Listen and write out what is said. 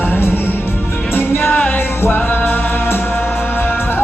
ยังง่ายกว่า